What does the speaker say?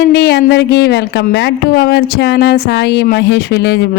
అండి అందరికీ welcome back to our channel Sai Mahesh village.